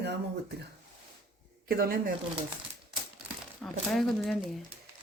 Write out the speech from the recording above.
Amo butiga. Ke dolen ne tondas. Apa ko dolen ne.